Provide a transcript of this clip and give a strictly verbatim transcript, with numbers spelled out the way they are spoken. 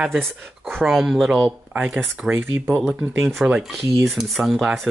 Have this chrome little, I guess, gravy boat looking thing for like keys and sunglasses.